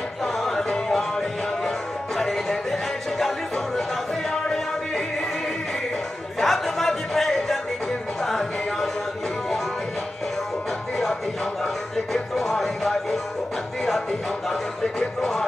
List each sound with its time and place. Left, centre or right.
0.2 s music: centre
6.4 s chatter: centre
8.2 s a sound: centre
11.6 s music: centre
14.5 s speech: centre